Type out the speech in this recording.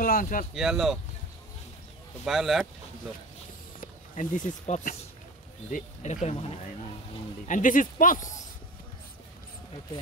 Yellow, violet, blue. And this is Pops. এটা কই মহানে। And this is Pops. Okay.